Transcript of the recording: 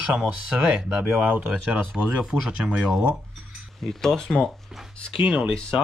Fušamo sve da bi ovaj auto večeras vozio, fušat ćemo i ovo. I to smo skinuli.